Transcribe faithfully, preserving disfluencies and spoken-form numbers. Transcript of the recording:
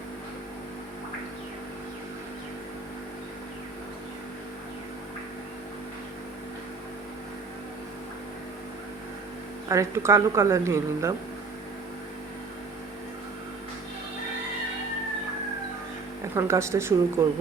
আর একটু কালো কালার নিয়ে নিলাম। এখন কাজটা শুরু করব।